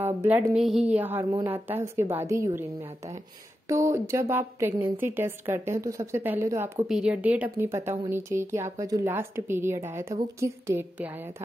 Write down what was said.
Blood में ही यह hormone आता है, उसके बाद ही यूरिन में आता है। तो जब आप प्रेगनेंसी टेस्ट करते हैं तो सबसे पहले तो आपको पीरियड डेट अपनी पता होनी चाहिए कि आपका जो लास्ट पीरियड आया था वो किस डेट पे आया था।